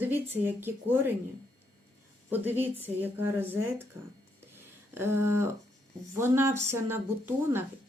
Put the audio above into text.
Дивіться, які корені, подивіться, яка розетка. Вона вся на бутонах.